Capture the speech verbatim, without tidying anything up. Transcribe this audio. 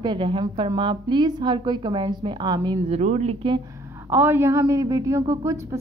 पे रहम फरमा। प्लीज़ हर कोई कमेंट्स में आमीन ज़रूर लिखें। और यहाँ मेरी बेटियों को कुछ।